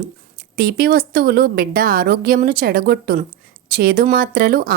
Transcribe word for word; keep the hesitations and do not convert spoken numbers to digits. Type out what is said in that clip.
తీపి వస్తువులు బిడ్డ ఆరోగ్యమును చెడగొట్టును. చేదు మాత్రలు.